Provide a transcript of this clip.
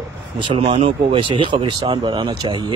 मुसलमानों को वैसे ही कब्रिस्तान बनाना चाहिए।